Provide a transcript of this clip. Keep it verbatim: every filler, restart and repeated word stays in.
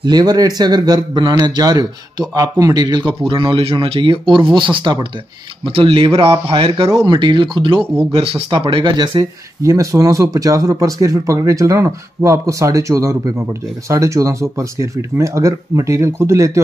Labour rate से अगर घर बनाने जा रहे हो तो आपको मटेरियल का पूरा नॉलेज होना चाहिए और वो सस्ता पड़ता है। मतलब लेबर आप हायर करो, मटेरियल खुद लो, वो घर सस्ता पड़ेगा। जैसे ये मैं सोलह सौ पचास रुपये पर स्क्वायर फीट पकड़ के चल रहा हूँ ना, वो आपको साढ़े चौदह रुपये में पड़ जाएगा, साढ़े चौदह सौ पर स्क्वायर फीट में अगर मटेरियल खुद लेते हो।